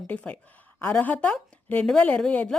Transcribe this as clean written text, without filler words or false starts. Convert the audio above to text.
25. అర్హత 2025లో.